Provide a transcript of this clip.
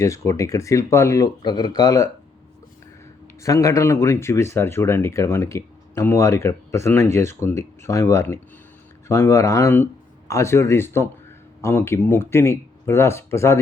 చేసుకోవటం. ఇక్కడ శిల్పాలలో రకరకాల సంఘటనల గురించి చూపిస్తారు చూడండి. ఇక్కడ మనకి అమ్మవారు ఇక్కడ ప్రసన్నం చేసుకుంది స్వామివారిని. స్వామివారు ఆశీర్వదిస్తూ ఆమెకి ముక్తిని ప్రసాదించారు.